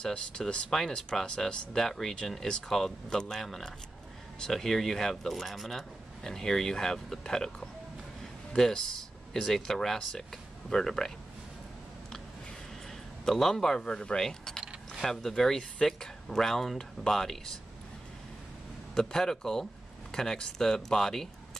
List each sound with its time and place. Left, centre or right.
0.1 s speech: left
0.7 s speech: centre
6.2 s speech: centre
13.3 s speech: centre
14.2 s speech: centre
18.9 s speech: centre